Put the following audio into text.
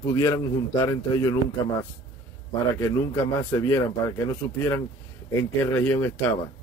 Pudieran juntar entre ellos nunca más, para que nunca más se vieran, para que no supieran en qué región estaba.